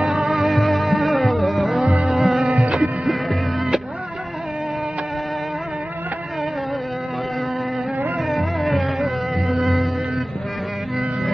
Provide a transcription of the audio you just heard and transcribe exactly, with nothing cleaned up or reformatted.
(no speech)